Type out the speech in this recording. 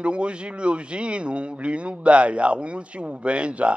Ndrongoo zilio zinu, linu baya, hunu tsi upvendza.